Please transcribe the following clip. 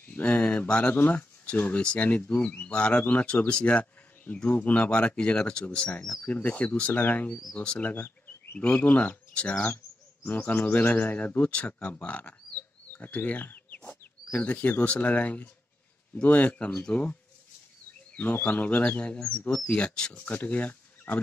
12 दूना 24, यानी 2 12 दूना 24 या 2 गुना 12 की जगह तो 24 आएगा। फिर देखिए 2 से लगाएंगे, 2 से लगा, 2 दूना 4, 9 का 9 रह जाएगा, 2 छक्का 12 कट गया। फिर देखिए 2 से लगाएंगे, 2 एकम 2, 9 का 9 रह जाएगा, 2 3 6 कट गया। अब।